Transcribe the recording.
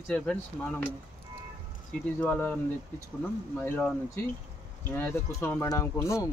Friends, మనం cities వాళ్ళని తెప్పించుకున్నాం హైదరాబాద్ నుంచి. నేనైతే కుసుమ మేడంకును.